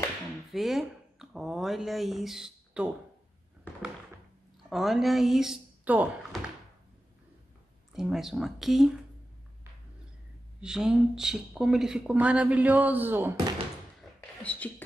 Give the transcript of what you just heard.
Vamos ver. Olha isto. Olha isto. Tem mais uma aqui. Gente, como ele ficou maravilhoso.